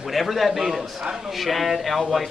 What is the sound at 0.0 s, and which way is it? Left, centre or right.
Speech, centre.